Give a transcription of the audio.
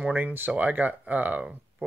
Morning, so I got,